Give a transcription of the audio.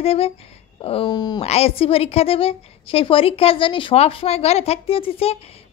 দেবে, আইএসসি পরীক্ষা দেবে। সেই পরীক্ষার জন্য সব সময় ঘরে থাকতে হচ্ছে।